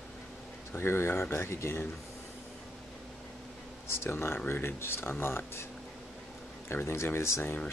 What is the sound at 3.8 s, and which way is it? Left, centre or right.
Speech, left.